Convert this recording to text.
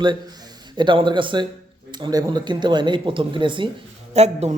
এটা আমাদের কাছে আমরা এই পর্যন্ত কিনতে পারিনি, এই প্রথম কিনেছি একদম।